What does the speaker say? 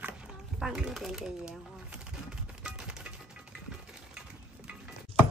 放一点点盐花。